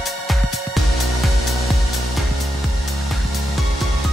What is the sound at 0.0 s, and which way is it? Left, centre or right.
Music, centre.